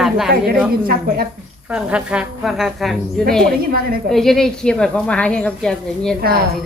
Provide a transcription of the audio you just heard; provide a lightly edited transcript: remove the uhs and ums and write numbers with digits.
อยู่ใกล้จะได้ยินชัดกว่าแอด ฟังคักๆ ฟังคักๆ อยู่ใน แม่ครูได้ยินว่าจังได๋ก่อน เออ อยู่ในคลิปของมหาเฮงกับแจ๊บอย่างเงี้ย ค่ะ อาจสิ